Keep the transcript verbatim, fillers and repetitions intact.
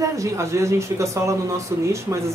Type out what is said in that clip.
Às vezes a gente fica só lá no nosso nicho, mas às